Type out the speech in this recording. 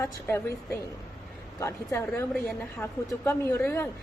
Touch Everything ก่อนที่จะเริ่มเรียนนะคะครูจุ๊บก็มีเรื่อง